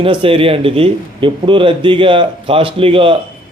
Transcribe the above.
Business area అండి ఇది. ఎప్పుడూ రద్దీగా కాస్ట్లీగా.